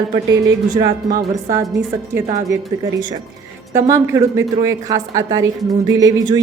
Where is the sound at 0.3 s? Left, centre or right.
Centre.